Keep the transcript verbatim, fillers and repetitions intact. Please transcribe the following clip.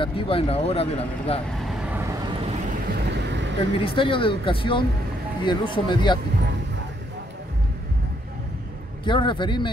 En la hora de la verdad. El Ministerio de Educación y el uso mediático. Quiero referirme